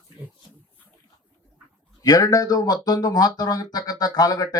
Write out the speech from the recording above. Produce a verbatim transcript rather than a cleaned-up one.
ಎರಡನೇದು ಮತ್ತೊಂದು ಮಹತ್ತರವಾಗಿರ್ತಕ್ಕಂಥ ಕಾಲಘಟ್ಟ.